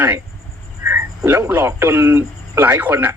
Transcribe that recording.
าย แล้วหลอกจนหลายคนอ่ะ